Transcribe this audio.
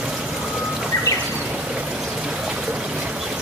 (no speech)